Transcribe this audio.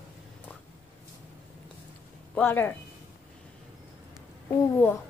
Water. Ooh.